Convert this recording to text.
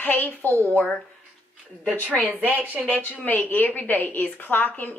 Pay for the transaction that you make every day is clocking